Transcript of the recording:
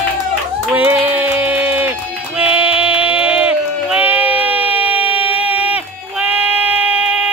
We.